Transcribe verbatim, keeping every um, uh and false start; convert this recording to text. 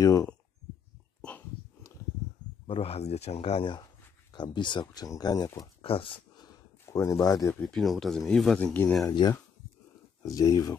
Hiyo bado hazijachanganya kabisa, kuchanganya kwa kasi. Kwa hiyo ni baadhi ya pilipili unakuta zimeiva, zingine haja hazijaiva.